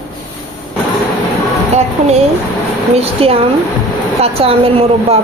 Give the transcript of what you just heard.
এখন এই মিষ্টি আম, কাঁচা আমের মোরব্বা।